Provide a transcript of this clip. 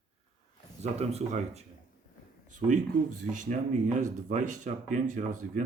Zatem słuchajcie. Słoików z wiśniami jest 25 razy więcej.